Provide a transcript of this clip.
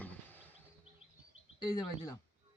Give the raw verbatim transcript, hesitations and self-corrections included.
এই যে ভাই দিলাম।